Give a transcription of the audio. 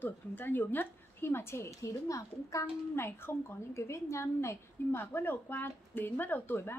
Tuổi của chúng ta nhiều nhất. Khi mà trẻ thì lúc nào cũng căng này, không có những cái vết nhăn này, nhưng mà bắt đầu qua đến bắt đầu tuổi